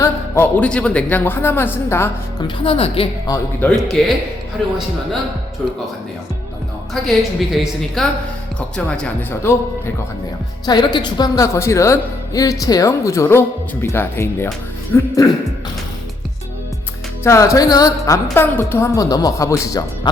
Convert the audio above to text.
우리 집은 냉장고 하나만 쓴다. 그럼 편안하게 여기 넓게 활용하시면 좋을 것 같네요. 넉넉하게 준비되어 있으니까 걱정하지 않으셔도 될 것 같네요. 자, 이렇게 주방과 거실은 일체형 구조로 준비가 되어 있네요. 자, 저희는 안방부터 한번 넘어가 보시죠.